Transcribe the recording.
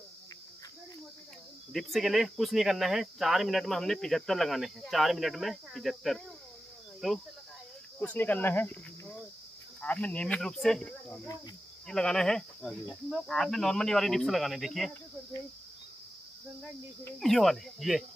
Dips के लिए कुछ नहीं करना है, 4 मिनट में हमने 75 लगाने हैं, 4 मिनट में 75। तो कुछ नहीं करना है, आपने नियमित रूप से ये लगाना है। आपने नॉर्मली वाले डिप्स लगाने हैं, देखिए ये वाले, ये।